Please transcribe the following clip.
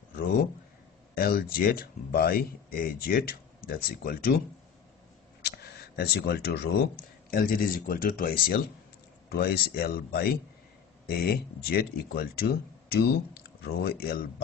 Rho Lz by Az, that's equal to rho Lz is equal to twice L by Az equal to 2 rho L.